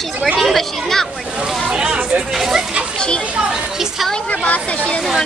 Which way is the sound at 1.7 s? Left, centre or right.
Right.